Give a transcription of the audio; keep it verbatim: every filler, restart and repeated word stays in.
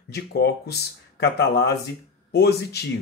De cocos catalase positivo.